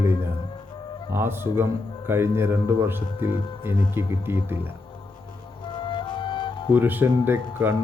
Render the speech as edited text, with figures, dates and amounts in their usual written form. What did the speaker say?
ഞാൻ. ആ സുഖം കഴിഞ്ഞ 2 വർഷത്തിൽ എനിക്ക് കിട്ടിയിട്ടില്ല. പുരുഷന്റെ.